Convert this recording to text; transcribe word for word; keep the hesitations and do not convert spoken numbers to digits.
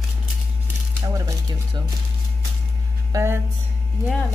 That would have been cute too. But yeah.